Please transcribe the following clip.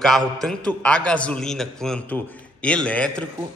Carro tanto a gasolina quanto elétrico.